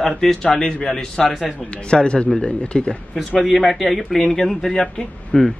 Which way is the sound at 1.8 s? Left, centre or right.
Centre.